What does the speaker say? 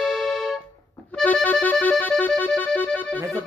En esta